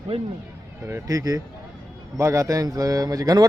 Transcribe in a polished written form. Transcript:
होईल ना. तर ठीक आहे, बघा त्यांचं म्हणजे घनवट.